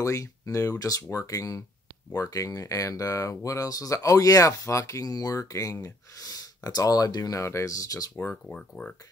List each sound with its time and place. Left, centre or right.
0.0 s speech: left
8.2 s speech: left
8.5 s speech: centre